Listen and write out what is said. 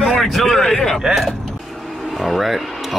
More exhilarating. Yeah. All right.